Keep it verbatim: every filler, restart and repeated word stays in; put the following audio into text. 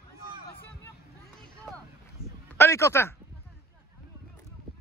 Allez, Quentin.